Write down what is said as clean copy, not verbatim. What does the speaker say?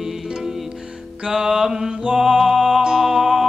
Come.